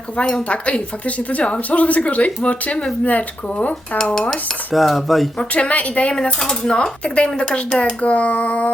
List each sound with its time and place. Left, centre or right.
0.4 s a woman's voice: left
3.9 s speech: centre
4.7 s dishes: centre
5.4 s a woman's voice: left